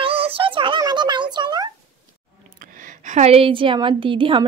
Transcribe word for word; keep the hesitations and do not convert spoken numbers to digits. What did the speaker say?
এসো, চলো আমাদের বাড়ি চলো। আর এই যে আমার দিদি, আমরা।